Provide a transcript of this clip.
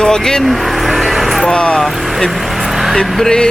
Again. Wow. Every